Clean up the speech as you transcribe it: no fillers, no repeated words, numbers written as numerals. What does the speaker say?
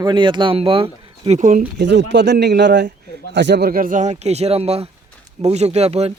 आणि यातला आंबा विकून ह्याचं उत्पादन निघणार आहे. अशा प्रकारचा हा केशर आंबा बघू शकतो आपण.